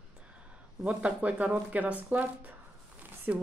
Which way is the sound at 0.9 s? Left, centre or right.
Centre.